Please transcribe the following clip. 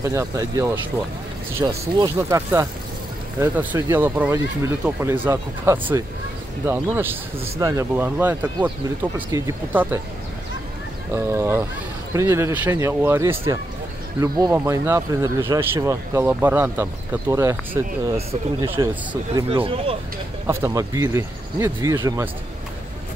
Понятное дело, что сейчас сложно как-то это все дело проводить в Мелитополе из-за оккупации. Да, ну, значит, заседание было онлайн. Так вот, мелитопольские депутаты приняли решение о аресте любого майна, принадлежащего коллаборантам, которые сотрудничают с Кремлем. Автомобили, недвижимость.